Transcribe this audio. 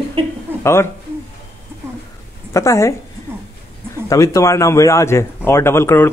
और पता है तभी तुम्हारा नाम विराज है और डबल करोड़।